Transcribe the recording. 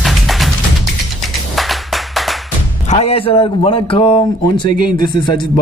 Hi guys, எல்லாருக்கும் வணக்கம். Once again this is Ajith.